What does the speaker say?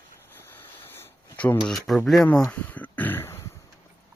В чому же ж проблема?